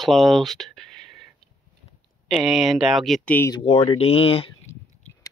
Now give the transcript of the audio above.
Closed. And I'll get these watered in.